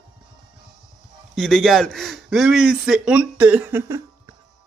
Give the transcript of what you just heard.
Illégal. Mais oui, c'est honteux.